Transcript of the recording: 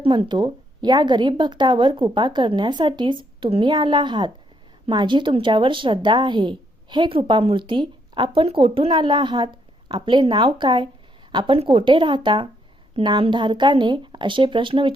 म्हणतो, या गरीब भक्तावर कृपा करण्यासाठीच तुम्ही आला आहात. माझी तुमच्यावर श्रद्धा आहे. हे कृपामूर्ती, आपण कोठून आला आहात? आपले नाव काय? आपण कोठे राहता? नामधारकाने असे प्रश्न.